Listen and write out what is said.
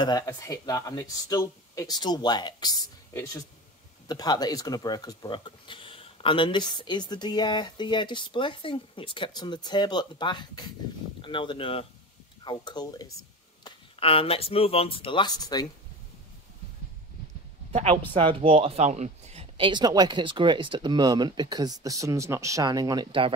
Has hit that, and it still works. It's just the part that is going to break has broke. And then this is the display thing. It's kept on the table at the back, and now they know how cool it is. And let's move on to the last thing, the outside water fountain. It's not working its greatest at the moment because the sun's not shining on it directly.